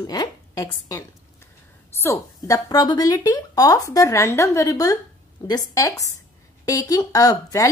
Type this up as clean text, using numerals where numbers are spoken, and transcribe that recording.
And xn. So the probability of the random variable, this x, taking a